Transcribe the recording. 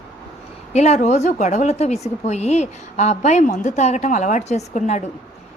ఇలా రోజు గొడవలతో విసిగిపోయి ఆ అబ్బాయి మందు తాగటం అలవాటు చేసుకున్నాడు.